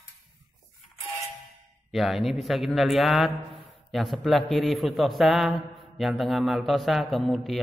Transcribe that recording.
Ya, ini bisa kita lihat yang sebelah kiri fruktosa, yang tengah maltosa, kemudian